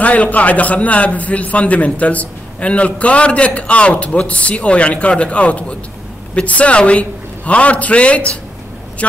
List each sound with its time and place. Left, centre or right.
0.0 s a man's voice: left